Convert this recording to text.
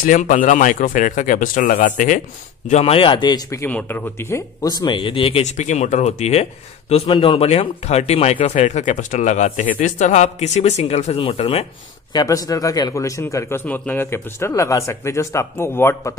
इसलिए हम 15 माइक्रोफैराड का कैपेसिटर लगाते हैं। जो हमारी आधे HP की मोटर होती है उसमें, यदि 1 HP की मोटर होती है तो उसमें नॉर्मली हम 30 माइक्रोफैराड का कैपेसिटर लगाते हैं। तो इस तरह आप किसी भी single phase motor में कैपेसिटर का कैलकुलेशन करके उसमें उतना का कैपेसिटर लगा सकते हैं, जस्ट आपको वॉट पता।